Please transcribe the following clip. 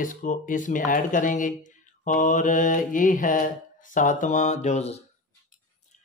इसको इसमें ऐड करेंगे। और ये है सातवां जुज़।